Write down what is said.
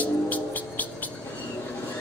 (no speech)